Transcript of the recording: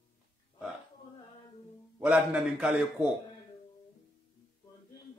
Haa. Wo le ye a tinna niŋ n ko ali ye ko,